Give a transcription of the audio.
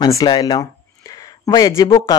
മനസ്സിലായല്ലോ? വയജിബു.